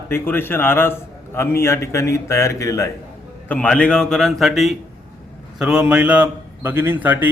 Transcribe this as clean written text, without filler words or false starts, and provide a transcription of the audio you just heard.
Decoration आरास आम्ही या ठिकाणी तयार केलेला आहे. तर मालेगावकरांसाठी, सर्व महिला भगिनींसाठी.